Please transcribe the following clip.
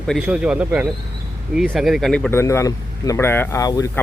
പരിശോധിച്ച് വന്നപ്പോഴാണ് ഈ സംഗതി കണ്ണിപ്പെട്ടത്. എന്നതാണ് നമ്മുടെ ആ ഒരു.